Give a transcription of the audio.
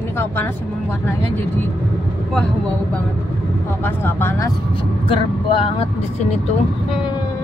Ini kalau panas emang warnanya jadi wah wow banget. Kalau pas nggak panas seger banget di sini tuh.